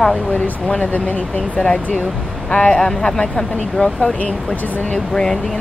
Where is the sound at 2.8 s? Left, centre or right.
Centre.